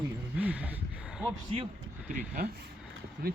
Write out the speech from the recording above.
Розумієш? Оп, сів, смотрите, а?